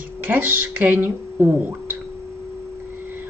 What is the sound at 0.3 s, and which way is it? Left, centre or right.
Speech, right.